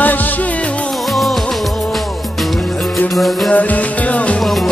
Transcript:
Sheo, hata magari.